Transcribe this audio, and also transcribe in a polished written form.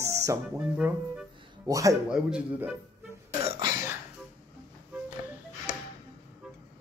Someone, bro? Why? Why would you do that?